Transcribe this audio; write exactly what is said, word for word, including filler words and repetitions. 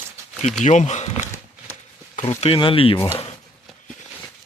Підйом крутий наліво.